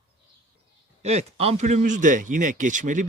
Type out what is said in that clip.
Evet, ampulümüz de yine geçmeli.